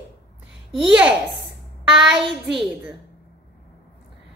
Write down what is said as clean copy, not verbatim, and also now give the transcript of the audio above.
Yes, I did.